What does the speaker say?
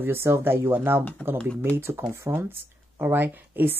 Yourself that you are now going to be made to confront. All right. A